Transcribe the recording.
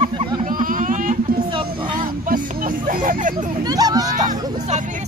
Bastos talaga. Sabi.